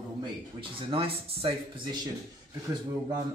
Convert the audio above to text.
Meet, which is a nice safe position because we'll run